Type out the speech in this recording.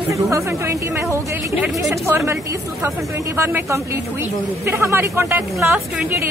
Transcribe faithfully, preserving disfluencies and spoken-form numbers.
दो हज़ार बीस में हो गई, लेकिन एडमिशन फॉर्मेलिटीज दो हज़ार इक्कीस में कंप्लीट हुई। फिर हमारी कॉन्टैक्ट क्लास बीस।